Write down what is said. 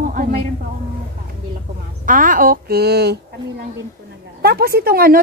Po, mayroon po akong mga tao, hindi lang pumasok. Ah, okay. Kami lang din po nag Tapos itong ano,